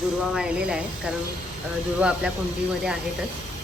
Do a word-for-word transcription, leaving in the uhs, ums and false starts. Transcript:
दुर्वा वाहिलेला आहे, कारण अ, दुर्वा आपल्या कुंडीमध्ये आहेतच.